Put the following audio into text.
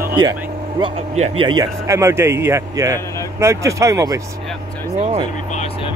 Yeah. Right, yeah, yes. MOD, yeah. No, just Home Office. Yeah, so it's the Auxiliary Fire Service.